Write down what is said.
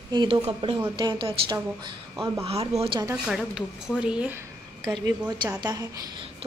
एक दो कपड़े होते हैं तो एक्स्ट्रा वो। और बाहर बहुत ज़्यादा कड़क धूप हो रही है, गर्मी बहुत ज़्यादा है। तो।